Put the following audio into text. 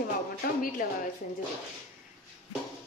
மாவு மட்டும் வீட்டில் செஞ்சது.